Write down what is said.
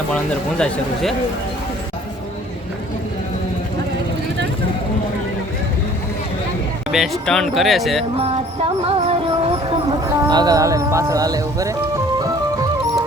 પણ અંદર પૂજા શરૂ છે. બે સ્ટન્ટ કરે છે, આગળ હાલે ને પાછળ હાલે એવું કરે.